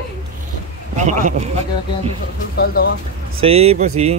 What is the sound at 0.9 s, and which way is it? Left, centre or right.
Speech, right.